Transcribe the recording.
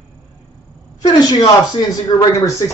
Finishing off CNC Group break number 6.